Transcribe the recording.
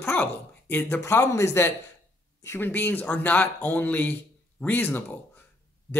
Problem. The problem is that human beings are not only reasonable.